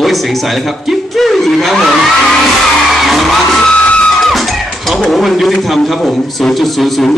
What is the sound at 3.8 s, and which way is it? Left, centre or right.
Music, left.